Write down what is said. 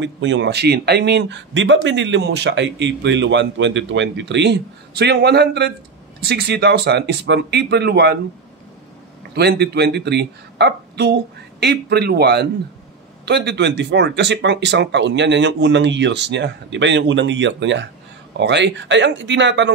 Mo yung machine. I mean, di ba binili mo siya ay April 1, 2023? So yung 160,000 is from April 1, 2023 up to April 1, 2024. Kasi pang isang taon yan, yan yung unang years niya. Di ba? Yan yung unang year niya. Okay? Ay, ang tinatanong